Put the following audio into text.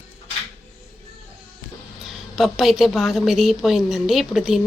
పప్పు అయితే బాగా మెరిగిపోయిందండి. ఇప్పుడు దీన్ని